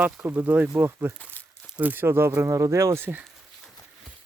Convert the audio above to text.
Би дай Бог би все добре народилося.